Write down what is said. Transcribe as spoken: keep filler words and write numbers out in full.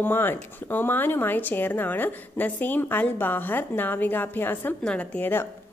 Oman. ഒമാനുമായി ചേർന്നാണ് നസീം അൽ ബാഹർ നാവികാഭ്യാസം നടത്തിയത്.